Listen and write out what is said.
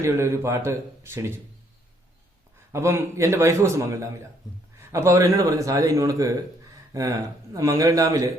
വേണ്ടിയുള്ള ഒരു പാട്ട് ക്ഷണിച്ചു. അപ്പം എന്റെ വൈഫ് ഹൗസ് മംഗലം ഡാമിലാണ്. അപ്പോൾ അവരെന്നോട് പറഞ്ഞു, സാജ ഇന്നുണക്ക് മംഗലം ഡാമിൽ